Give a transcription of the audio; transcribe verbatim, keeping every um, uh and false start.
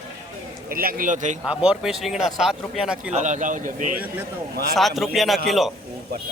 કેટલા કિલો થઈ? આ મોરપીસ રીંગણા સાત રૂપિયાના કિલો. હાલો, જાઓ જો બે. સાત રૂપિયાના કિલો. ઉપર.